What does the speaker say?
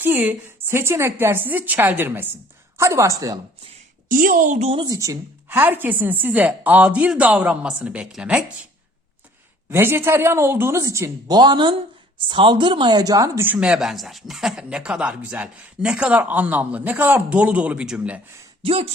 Ki seçenekler sizi çeldirmesin. Hadi başlayalım. İyi olduğunuz için herkesin size adil davranmasını beklemek, vejeteryan olduğunuz için boğanın saldırmayacağını düşünmeye benzer. Ne kadar güzel, ne kadar anlamlı, ne kadar dolu dolu bir cümle. Diyor ki